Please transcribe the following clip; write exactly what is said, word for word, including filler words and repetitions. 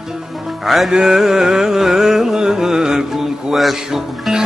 على واش.